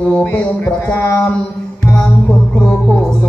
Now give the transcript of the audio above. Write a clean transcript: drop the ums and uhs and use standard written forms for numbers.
อยู่เป็นประจำทั้งคุณครูผู้ส